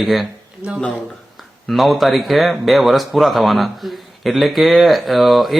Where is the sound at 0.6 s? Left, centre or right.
Centre.